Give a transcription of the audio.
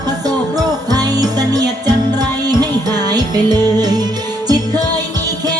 พโศกโรคภัยเสนียดจันไรให้หายไปเลย จิตเคยมีแค่